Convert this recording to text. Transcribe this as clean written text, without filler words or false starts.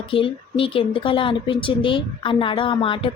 అఖిల్, నీకెందుకలా అనిపించింది అన్నాడు ఆ మాట.